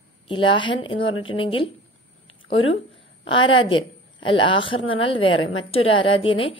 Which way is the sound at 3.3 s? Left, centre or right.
Centre.